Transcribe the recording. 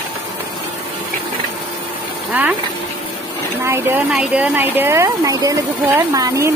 हा नायदो नायदो नायदो नायदो लोगोफोर, मानि।